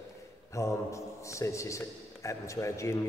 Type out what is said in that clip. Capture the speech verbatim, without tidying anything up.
Palm, since this happened to our gym.